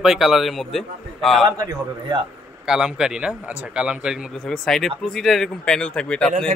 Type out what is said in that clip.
ভাই কালারের মধ্যে কালামকারী হবে ভাইয়া। কালামকারী না? আচ্ছা, কালামকারীর মধ্যে থাকবে। সাইডে প্রতিটা এরকম প্যানেল থাকবে। এটা আপনি